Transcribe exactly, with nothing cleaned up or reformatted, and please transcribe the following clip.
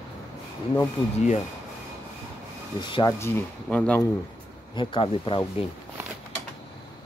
E não podia deixar de mandar um recado para alguém.